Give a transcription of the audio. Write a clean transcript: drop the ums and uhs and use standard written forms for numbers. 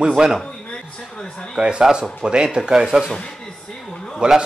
Muy bueno. Cabezazo, potente el cabezazo. Golazo.